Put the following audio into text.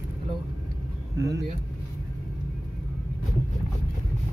Hello. Buen día.